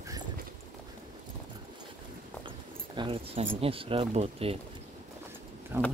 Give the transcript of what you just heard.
Кажется, не сработает. Потому